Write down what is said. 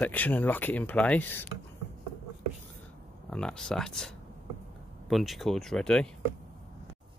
Section and lock it in place, and that's that. Bungee cord's ready.